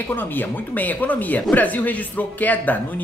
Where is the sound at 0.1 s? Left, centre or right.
Left.